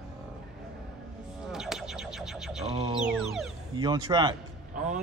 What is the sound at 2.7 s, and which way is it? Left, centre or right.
Music, centre.